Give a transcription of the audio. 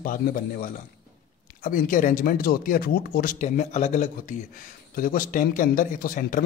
बाद में बनने वाला। अब इनकी अरेंजमेंट जो होती है रूट और स्टेम में अलग अलग होती है। तो देखो स्टेम के अंदर एक तो सेंटर में।